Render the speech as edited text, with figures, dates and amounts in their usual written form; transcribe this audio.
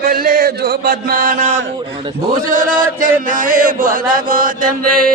పల్లె జో పద్మనాభు భూసులో చెన్నై బోధ తండ్రి.